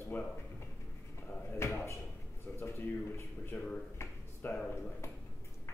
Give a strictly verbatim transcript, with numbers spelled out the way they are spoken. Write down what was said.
Well, uh, as an option. So it's up to you which, whichever style you like.